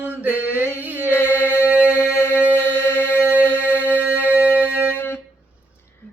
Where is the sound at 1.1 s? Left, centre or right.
Left.